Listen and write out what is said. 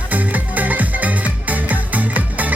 (no speech)